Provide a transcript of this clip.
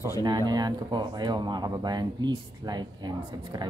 So inaanyayahan ko po kayo mga kababayan, please like and subscribe.